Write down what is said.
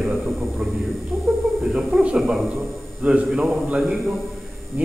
Tylko Promienia. To by powiedział, proszę bardzo, zrezygnował dla niego.